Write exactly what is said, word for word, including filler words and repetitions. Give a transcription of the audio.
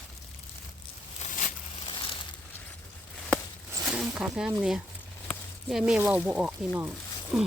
งามคักงามเนี่ย ยายเมย์เว้าบ่ออกพี่น้อง